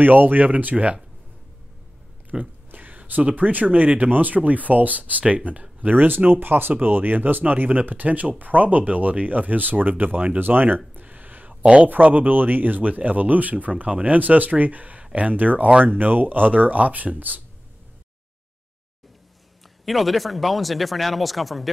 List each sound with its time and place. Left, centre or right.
0.0 s speech: right
2.3 s speech: centre
2.7 s a sound: right
3.3 s speech: right
11.0 s a sound: right
11.6 s a man's voice: right
11.9 s speech: right
19.8 s speech: centre